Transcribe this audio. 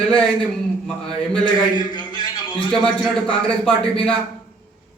నెలలే అయింది ఎమ్మెల్యేగా. ఇష్టం వచ్చినట్టు కాంగ్రెస్ పార్టీ మీద.